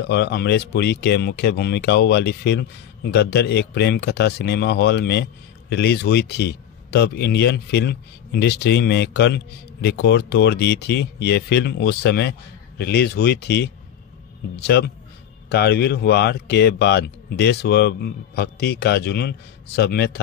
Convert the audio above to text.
और अमरीश पुरी के मुख्य भूमिकाओं वाली फिल्म गदर एक प्रेम कथा सिनेमा हॉल में रिलीज़ हुई थी। तब Indian film industry में कई रिकॉर्ड तोड़ दी थी। ये फिल्म उस समय रिलीज़ हुई थी जब कारगिल वार के बाद देशभक्ति का जुनून सब में था।